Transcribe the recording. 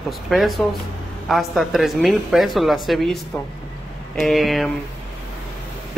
Pesos, hasta 3,000 pesos las he visto.